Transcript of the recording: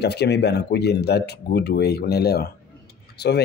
Nikafikia maybe anakuja in that good way, unaelewa? So.